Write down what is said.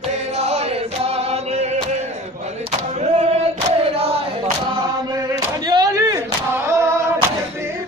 तेरा एहसान, परचम तेरा एहसान।